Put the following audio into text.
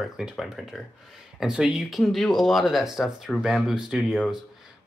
Directly into my printer. And so you can do a lot of that stuff through Bambu Studios.